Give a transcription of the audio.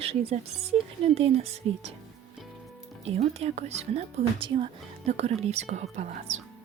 За всіх людей на світі. І от якось вона полетіла до королівського палацу.